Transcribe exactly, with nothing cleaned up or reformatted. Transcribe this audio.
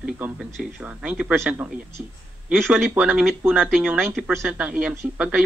Compensation, ninety percent ng A M C. Usually po, nami-meet po natin yung ninety percent ng A M C pagka